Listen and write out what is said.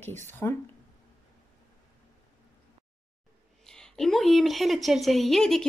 كيسخن. المهم الحيلة الثالثة هي هذه.